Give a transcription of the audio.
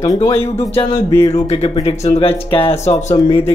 Welcome to my YouTube channel Veeru के prediction. Guys कैसे आप सब, उम्मीद।